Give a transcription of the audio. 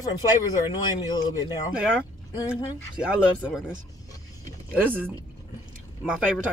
Different flavors are annoying me a little bit now. They are? Mm-hmm. See, I love stuff like this. This is my favorite type.